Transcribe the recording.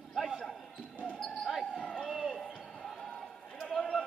Nice shot. Nice.